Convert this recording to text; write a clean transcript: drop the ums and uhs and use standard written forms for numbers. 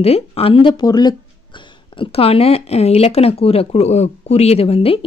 அந்த பொருளுக்கான இலக்கண கூறியது வந்து.